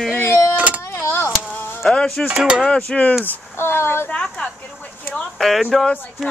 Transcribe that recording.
Ashes to ashes. Back up. Get away. Get off. And dust to